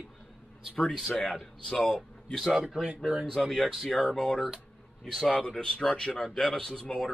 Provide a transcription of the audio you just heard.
It's pretty sad. So you saw the crank bearings on the XCR motor. You saw the destruction on Dennis's motor.